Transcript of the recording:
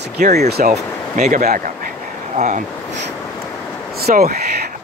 Secure yourself, make a backup. So